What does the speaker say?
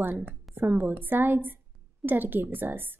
1 from both sides. That gives us